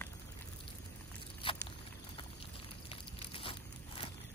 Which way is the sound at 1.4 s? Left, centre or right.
Centre.